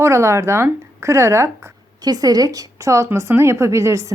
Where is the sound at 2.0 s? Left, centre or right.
Right.